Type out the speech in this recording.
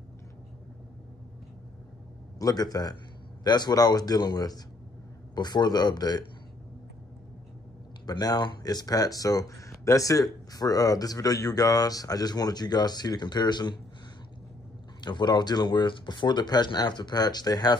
Look at that. That's what I was dealing with before the update. But now it's patched. So that's it for this video, you guys. I just wanted you guys to see the comparison of what I was dealing with before the patch and after patch. They have